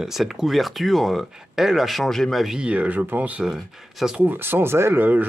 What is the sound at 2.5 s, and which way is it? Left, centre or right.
Speech, centre.